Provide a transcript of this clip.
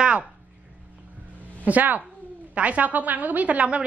Sao? Sao? Tại sao không ăn cái miếng thanh long đó?